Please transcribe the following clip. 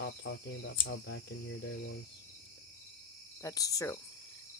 Stop talking about how back in your day was. That's true.